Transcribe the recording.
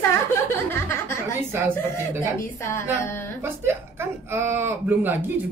Nggak bisa seperti itu kan. Nggak bisa. Nah, pasti kan belum lagi juga.